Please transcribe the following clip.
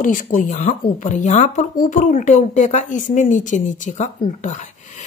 और इसको यहाँ ऊपर, यहाँ पर ऊपर उल्टे उल्टे का, इसमें नीचे नीचे का उल्टा है।